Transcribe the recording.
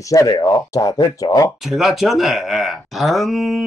주셔야 돼요. 자, 됐죠? 제가 전에 다른